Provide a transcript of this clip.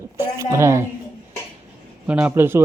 હા, પણ આપણે શું.